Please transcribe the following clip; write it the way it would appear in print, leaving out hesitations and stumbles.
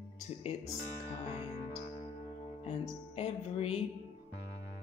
to its kind, and every